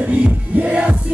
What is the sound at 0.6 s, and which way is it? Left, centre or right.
Music, right.